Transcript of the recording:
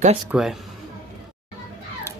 का स्क्वायर।